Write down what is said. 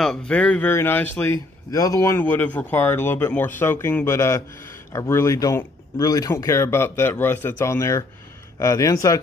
Out very, very nicely. The other one would have required a little bit more soaking, but I really don't care about that rust that's on there. The inside